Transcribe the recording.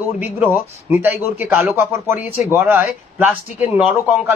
গৌর বিগ্রহ, নিতাই গৌরকে কালো কাপড় পরিয়েছে, গলায় প্লাস্টিকের নরকঙ্কাল।